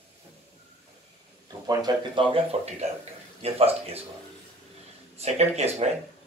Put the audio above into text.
2.5 कितना हो गया? 40 डायोप्टर। ये फर्स्ट केस हुआ। सेकंड केस में।